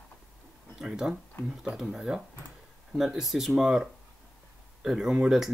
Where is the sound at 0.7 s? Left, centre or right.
Centre.